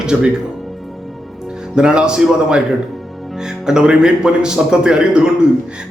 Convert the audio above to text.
ஜெபிக்கிறோம். இந்த நாள் ஆசீர்வாதமாக இருக்கட்டும். ஆண்டவரை, மேய்ப்பனின் சத்தத்தை அறிந்து கொண்டு.